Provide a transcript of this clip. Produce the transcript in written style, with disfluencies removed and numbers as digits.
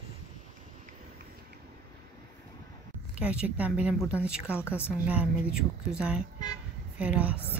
Gerçekten benim buradan hiç kalkasım gelmedi. Çok güzel, ferah,